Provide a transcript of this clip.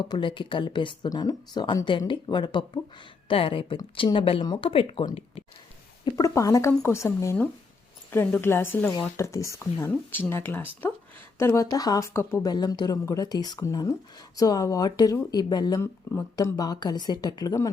పప్పులోకి కలిపేస్తున్నాను. సో అంతే అండి, వడపప్పు తయారైపోయింది. చిన్న బెల్లం ముక్క పెట్టుకోండి. ఇప్పుడు పానకం కోసం నేను 2 గ్లాసుల వాటర్ తీసుకున్నాను చిన్న గ్లాస్తో. తర్వాత హాఫ్ కప్పు బెల్లం తురుము కూడా తీసుకున్నాను. సో ఆ వాటరు ఈ బెల్లం మొత్తం బాగా కలిసేటట్లుగా మనం